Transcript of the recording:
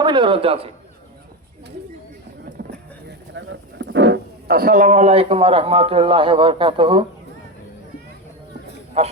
অনুরোধ জানাচ্ছি। আসসালামু আলাইকুম রহমতুল্লাহ বরকাতুহু।